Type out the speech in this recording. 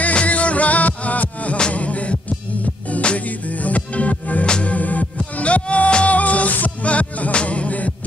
Around, baby. I know somebody.